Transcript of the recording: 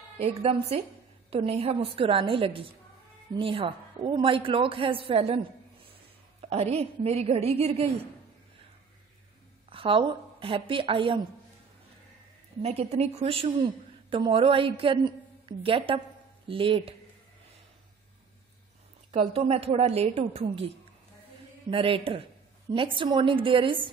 एकदम से तो नेहा मुस्कुराने लगी। Neha, oh my clock has fallen. अरे मेरी घड़ी गिर गई। How happy I am, मैं कितनी खुश हूँ। Tomorrow I can get up late. कल तो मैं थोड़ा late उठूंगी। Narrator, next morning there is।